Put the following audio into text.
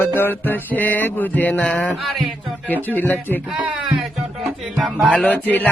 তো সে বুঝে না। কে ছিল ঠিক ভালো ছিলাম।